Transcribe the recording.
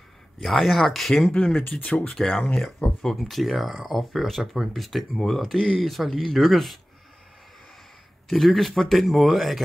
Jeg har kæmpet med de to skærme her for at få dem til at opføre sig på en bestemt måde, og det er så lige lykkedes. Det lykkedes på den måde, at jeg kan